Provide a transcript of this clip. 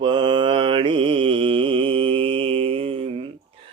பாணி.